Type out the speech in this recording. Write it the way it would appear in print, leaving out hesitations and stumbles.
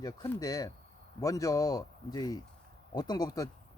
이제 큰데 먼저 이제 어떤 것부터